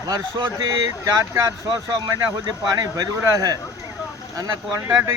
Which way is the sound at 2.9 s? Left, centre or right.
Right.